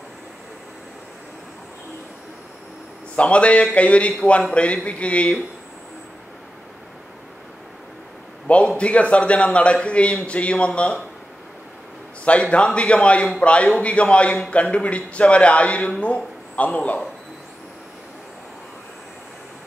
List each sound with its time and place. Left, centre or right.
3.2 s a man's voice: left
8.5 s a man's voice: left
12.3 s a man's voice: left